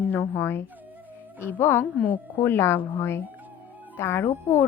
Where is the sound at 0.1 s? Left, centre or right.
Left.